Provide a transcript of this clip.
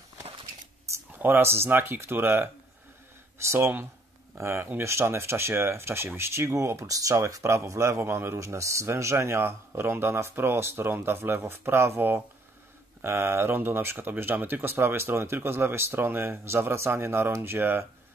Oraz znaki, które są umieszczane w czasie wyścigu. Oprócz strzałek w prawo, w lewo mamy różne zwężenia, ronda na wprost, ronda w lewo, w prawo. Rondo na przykład objeżdżamy tylko z prawej strony, tylko z lewej strony, zawracanie na rondzie.